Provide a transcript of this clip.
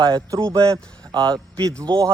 Труби, підлога.